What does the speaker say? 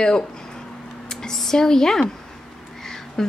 So yeah.